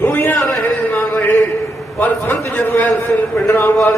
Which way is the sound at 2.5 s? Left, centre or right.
Left.